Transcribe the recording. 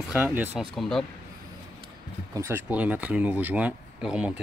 Frein, l'essence comme d'hab. Comme ça, je pourrais mettre le nouveau joint et remonter.